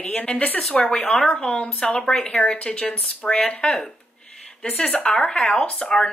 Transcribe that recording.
And this is where we honor home, celebrate heritage, and spread hope. This is our house, our